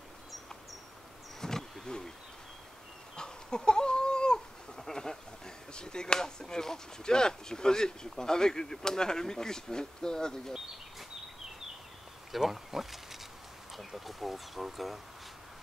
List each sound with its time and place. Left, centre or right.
1.4 s a sound: centre
3.2 s goat: left
5.7 s chop: left
6.1 s speech: left
12.3 s insect: centre
13.7 s speech: centre